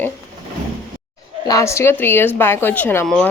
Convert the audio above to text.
లాస్ట్గా 3 years back వచ్చాను అమ్మవారి.